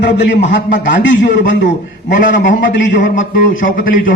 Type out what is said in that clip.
ಸಂದರ್ಭದಲ್ಲಿ ಮಹಾತ್ಮ ಗಾಂಧೀಜಿಯವರು ಬಂದು ಮೌಲಾನಾ ಮೊಹಮ್ಮದ್ ಅಲಿ ಜೋಹರ್ ಮತ್ತು ಶೌಕತ್ ಅಲಿ ಜೋಹರ್.